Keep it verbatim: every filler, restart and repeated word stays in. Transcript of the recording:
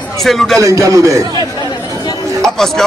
Cellou Dalein Diallo ɓe. Ah, parce que.